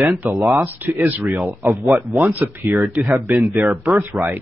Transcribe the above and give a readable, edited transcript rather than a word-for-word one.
The loss to Israel of what once appeared to have been their birthright.